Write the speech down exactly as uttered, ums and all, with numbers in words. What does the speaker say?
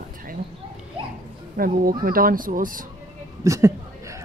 Tail. Remember walking with dinosaurs?